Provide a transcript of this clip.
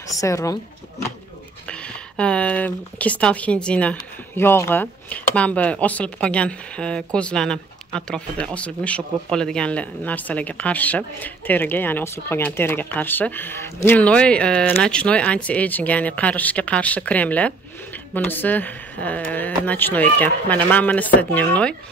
Serum, Kistal Hindina yog'i. Mana bu osilib qolgan ko'zlarni atrofida osilib, мешок bo'lib qoladigan narsalarga qarshi, teriga, ya'ni osilib qolgan teriga qarshi. Дневной, ночной anti aging, ya'ni qarishga qarshi kremlar. Bunisi ночной ekan. Mana bunisi дневной.